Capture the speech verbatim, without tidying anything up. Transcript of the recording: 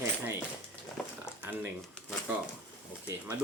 กให้ อันหนึ่งแล้วก็โอเคมาดู